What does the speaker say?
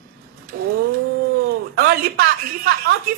Oh, an li pa, an ki.